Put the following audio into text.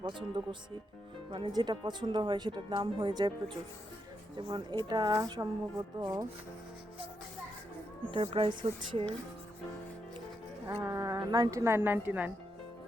পছন্দ করছি, মানে যেটা পছন্দ হয় সেটার দাম হয়ে যায় প্রচুর। যেমন এটা সম্ভবত এটার প্রাইস হচ্ছে 99.99।